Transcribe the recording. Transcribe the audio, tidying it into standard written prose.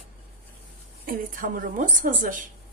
Evet, hamurumuz hazır.